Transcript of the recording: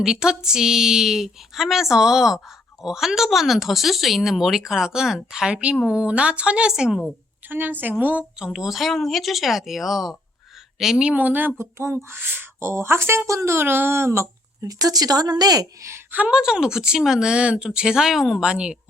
리터치 하면서 한두 번은 더 쓸 수 있는 머리카락은 달비모나 천연색모 정도 사용해 주셔야 돼요. 레미모는 보통 학생분들은 막 리터치도 하는데 한 번 정도 붙이면은 좀 재사용은 많이